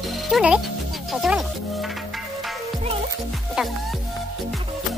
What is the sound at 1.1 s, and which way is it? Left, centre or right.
Music, centre.